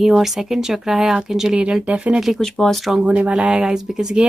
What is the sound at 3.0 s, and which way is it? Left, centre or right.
Speech, right.